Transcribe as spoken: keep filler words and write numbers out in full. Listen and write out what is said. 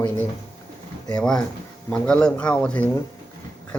อยนึง แต่ว่ามันก็เริ่มเข้ามาถึง